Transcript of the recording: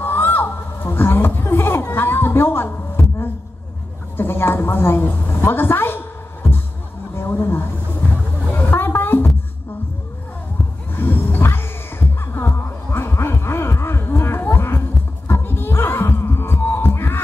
ของใคร หัดจะเบี้ยวก่อน ฮะ จักรยานหรือมอเตอร์ไซค์ มอเตอร์ไซค์ มีเบลด้วยเหรอ ไปไป ขับดีๆนะ